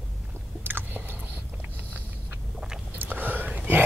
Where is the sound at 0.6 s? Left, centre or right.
Right.